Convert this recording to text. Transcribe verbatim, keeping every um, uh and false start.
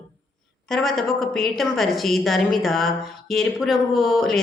తర్వాత ఒక పీఠం పరిచి దాని మీద ఎరుపు రంగు.